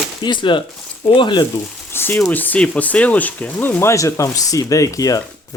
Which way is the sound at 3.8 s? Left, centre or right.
Left.